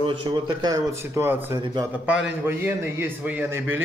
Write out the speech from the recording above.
Короче, вот такая вот ситуация, ребята. Парень военный, есть военный билет.